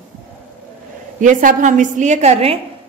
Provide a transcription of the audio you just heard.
ये सब हम इसलिए कर रहे हैं।